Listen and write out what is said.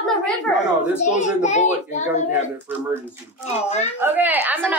The river. No, this goes in the bullet and gun cabinet for emergency. Oh. Okay, I'm gonna.